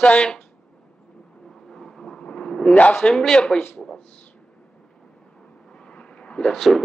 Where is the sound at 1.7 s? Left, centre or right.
Centre.